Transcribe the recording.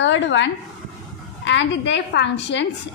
Third one, and their functions.